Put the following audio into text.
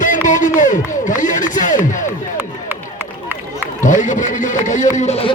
പോകുന്നു. കൈയടിച്ച് കായിക പ്രേമികളുടെ കയ്യടിയുടെ.